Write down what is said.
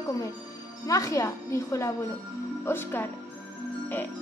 Comer. ¡Magia!, dijo el abuelo. Óscar.